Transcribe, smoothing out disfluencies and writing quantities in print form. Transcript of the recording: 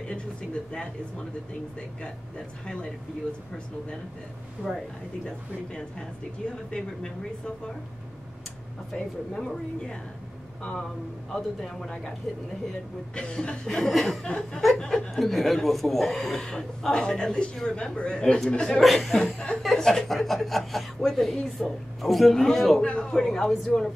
Interesting that that is one of the things that's highlighted for you as a personal benefit. Right. I think that's pretty fantastic. Do you have a favorite memory so far? A favorite memory? Yeah. Other than when I got hit in the head with the In the head with the what? At least you remember it. I was gonna say. With an easel. With an easel. Yeah, we were putting, I was doing a